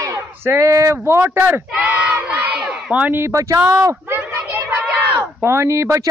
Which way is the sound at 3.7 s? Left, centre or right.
Right.